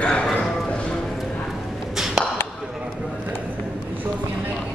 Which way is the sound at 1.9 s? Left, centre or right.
Centre.